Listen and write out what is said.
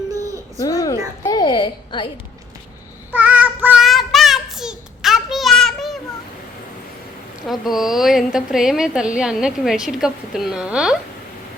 అబ్బో, ఎంత ప్రేమే తల్లి, అన్నకి బెడ్షీట్ కప్పుతున్నా.